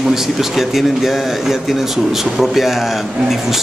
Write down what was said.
Municipios que ya tienen su propia difusión.